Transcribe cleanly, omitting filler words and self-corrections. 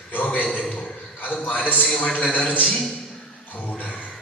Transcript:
യോഗ കഴിഞ്ഞപ്പോൾ അത് മാനസികമായിട്ടുള്ള എനർജി കൂടുക.